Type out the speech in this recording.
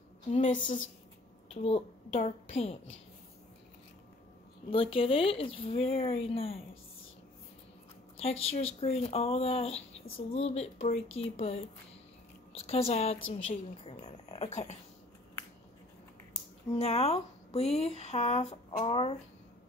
Mrs. Dark Pink. Look at it, it's very nice. Texture's great and all that. It's a little bit breaky, but it's because I had some shaving cream in it. Okay. Now we have our